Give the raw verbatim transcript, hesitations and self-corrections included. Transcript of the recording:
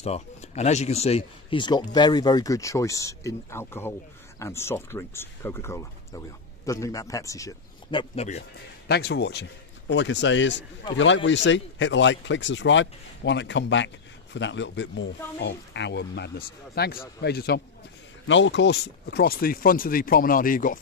Star. And as you can see, he's got very, very good choice in alcohol and soft drinks. Coca-Cola. There we are. Doesn't drink that Pepsi shit. No, there we go. Thanks for watching. All I can say is, if you like what you see, hit the like, click subscribe. Why not come back for that little bit more of our madness? Thanks, Major Tom. And all, of course, across the front of the promenade here, you've got